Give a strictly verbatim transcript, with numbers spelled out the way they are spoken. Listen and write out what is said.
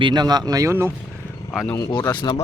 Na nga ngayon, no. Anong oras na ba?